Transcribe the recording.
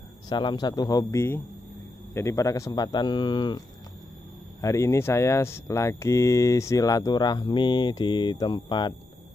Salam satu hobi. Jadi pada kesempatan hari ini saya lagi silaturahmi di tempat.